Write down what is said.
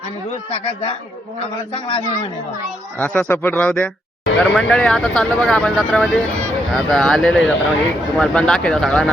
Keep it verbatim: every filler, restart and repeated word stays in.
आणि रोज टाकत जा, आम्हाला चांगला अभिमान आहे बा. असा सपोर्ट राहू द्या. तर मंडळी, आता चाललो बघा आपण जत्रामध्ये. आता आलेलो आहे जत्रामध्ये, तुम्हाला पण दाखवतो सगळा.